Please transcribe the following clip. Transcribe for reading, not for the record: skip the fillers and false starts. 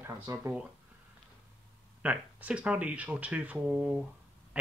So I bought, no, £6 each or 2 for